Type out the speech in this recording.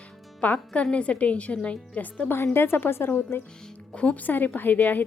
पाक करण्याचं टेन्शन नाही, जास्त भांड्याचा पसारा होत नाही. खूप सारे फायदे आहेत.